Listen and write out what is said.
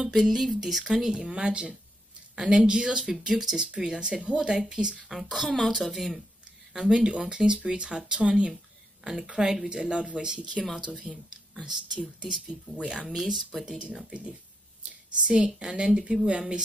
Believe this. Can you imagine? And then Jesus rebuked the spirit and said, "Hold thy peace and come out of him." And when the unclean spirit had torn him and cried with a loud voice, he came out of him. And still these people were amazed, but they did not believe. And then the people were amazed.